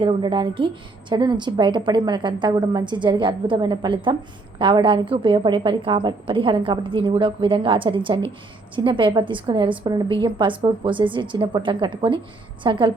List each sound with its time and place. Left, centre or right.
0.0 s a woman's voice: right